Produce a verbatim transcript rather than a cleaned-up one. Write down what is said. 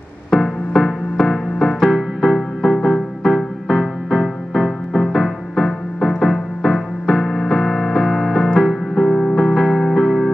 (no speech)